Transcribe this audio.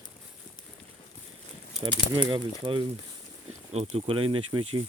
Trzeba być mega wytrwałym. O, tu kolejne śmieci.